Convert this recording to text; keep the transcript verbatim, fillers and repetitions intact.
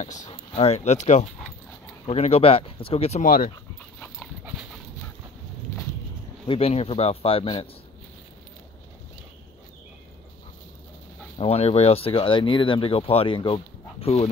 All right, let's go. We're gonna go back. Let's go get some water. We've been here for about five minutes. I want everybody else to go. I needed them to go potty and go poo in